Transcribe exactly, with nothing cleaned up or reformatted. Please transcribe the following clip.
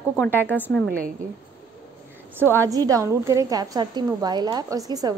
आपको contact us में मिलेगी। सो, आज ही डाउनलोड करें कैब सारथी मोबाइल ऐप और इसकी।